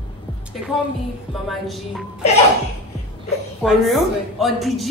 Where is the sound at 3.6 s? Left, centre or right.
Centre.